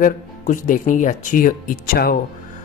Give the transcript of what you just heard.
अगर कुछ देखने की अच्छी इच्छा हो।